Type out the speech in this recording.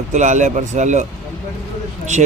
భక్తులు ఆలయ పరిసరాల్లో.